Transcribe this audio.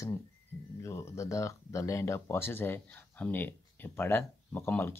जो Ladakh the land of passes है, हमने ये पढ़ा, मुकम्मल।